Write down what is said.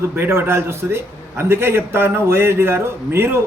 బయట పెట్టాల్సి వస్తుంది. అందుకే చెప్తా ఉన్నా ఓఎస్డి గారు, మీరు.